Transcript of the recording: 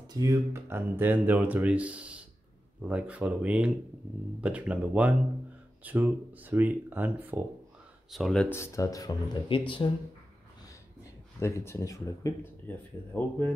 Tube, and then the order is like following: bedroom number 1, 2, 3 and 4. So let's start from the kitchen. The kitchen is fully equipped. You have here the oven.